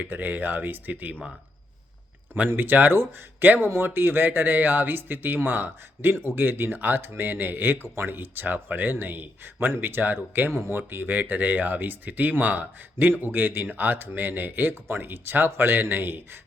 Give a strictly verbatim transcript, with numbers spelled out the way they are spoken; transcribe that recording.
રે આવી સ્થિતિમાં. મન બિચારું કેમ મોટી વેટ રે આવી સ્થિતિમાં, દિન ઉગે દિન આથમે ને એક પણ ઈચ્છા ફળે નહીં. મન બિચારું કેમ મોટી વેટ રે આવી સ્થિતિમાં, દિન ઉગે દિન આથમે ને એક પણ ઈચ્છા ફળે નહીં.